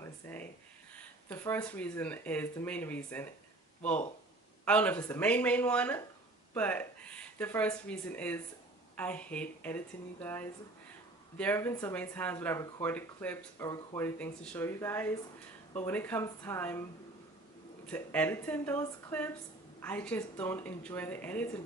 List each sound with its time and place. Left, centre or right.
0.0 s a sound: centre
0.9 s speech: centre
4.6 s speech: centre
17.8 s speech: centre